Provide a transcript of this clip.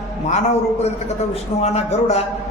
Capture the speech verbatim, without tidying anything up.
ಮಾನವ ರೂಪದಲ್ಲಿರ್ತಕ್ಕಂಥ ವಿಷ್ಣುವಾಹನ ಗರುಡ.